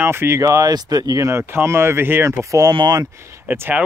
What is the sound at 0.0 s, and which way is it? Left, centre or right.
Speech, right.